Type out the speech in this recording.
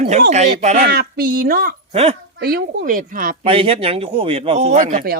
ยังไกลปานนั้น 5 ปีเนาะ ฮะ ไปอยู่คูเวต 5 ปี ไปเฮ็ดหยังอยู่คูเวต เว้าสู่ฟังแหน่ โอ้ย ก็ไปเอ